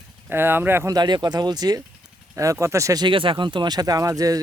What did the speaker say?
আমরা এখন দাঁড়িয়ে কথা বলছি, কথা শেষ হয়ে গেছে। এখন তোমার সাথে আমার যে